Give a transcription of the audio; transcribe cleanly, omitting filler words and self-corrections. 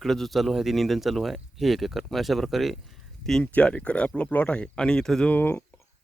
इकडं जो चालू आहे ते निंदन चालू आहे, हे 1 एकर. मग अशा प्रकारे 3-4 एकर आपला प्लॉट आहे. आणि इथं जो